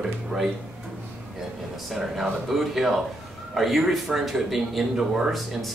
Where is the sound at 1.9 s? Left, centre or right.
Centre.